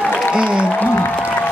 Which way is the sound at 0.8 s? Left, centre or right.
Left.